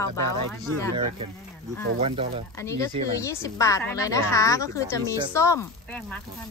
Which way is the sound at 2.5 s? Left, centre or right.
Centre.